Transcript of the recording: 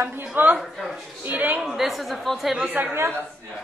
People eating. This was a full table second meal.